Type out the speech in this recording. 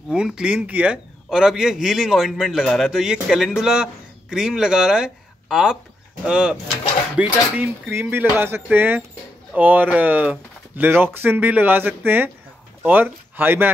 Wound clean किया है और अब ये हीलिंग ऑइंटमेंट लगा रहा है। तो ये कैलेंडुला क्रीम लगा रहा है। आप बीटाडीन क्रीम भी लगा सकते हैं और लिरोक्सिन भी लगा सकते हैं और हाईमैक्स।